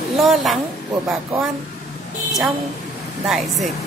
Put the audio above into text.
Lo lắng của bà con trong đại dịch.